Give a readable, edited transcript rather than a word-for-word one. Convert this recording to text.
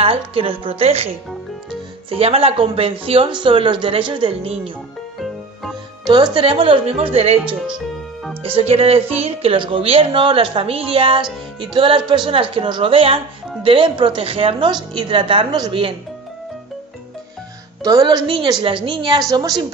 Que nos protege. Se llama la Convención sobre los Derechos del Niño. Todos tenemos los mismos derechos. Eso quiere decir que los gobiernos, las familias y todas las personas que nos rodean deben protegernos y tratarnos bien. Todos los niños y las niñas somos importantes.